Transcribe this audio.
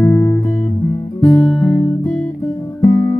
(no speech)